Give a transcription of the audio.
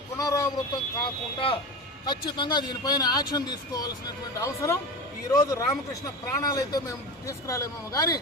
పునరావృతం కాకుండా ఖచ్చితంగా దీనిపైన యాక్షన్ తీసుకోవాల్సినటువంటి అవసరం. ఈరోజు రామకృష్ణ ప్రాణాలైతే మేము తీసుకురాలేమో కానీ.